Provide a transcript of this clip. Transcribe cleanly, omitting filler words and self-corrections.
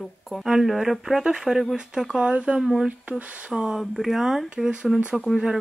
Trucco. Allora, ho provato a fare questa cosa molto sobria, che adesso non so come sarà.